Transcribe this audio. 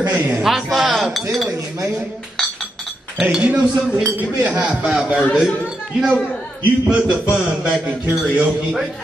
Hands. High five. I'm telling you, man. Hey, you know something here? Give me a high five there, dude. You know, you put the fun back in karaoke.